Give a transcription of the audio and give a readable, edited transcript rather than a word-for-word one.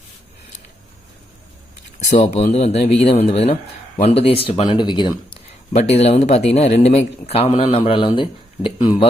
So அப்போ வந்து பார்த்தீங்கன்னா விகிதம் வந்து பார்த்தீங்கன்னா 9:12 விகிதம். பட் இதில் வந்து பார்த்தீங்கன்னா ரெண்டுமே காமனான நம்பரால் வந்து.